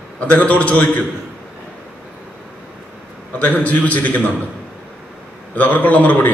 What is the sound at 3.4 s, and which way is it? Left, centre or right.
Speech, left.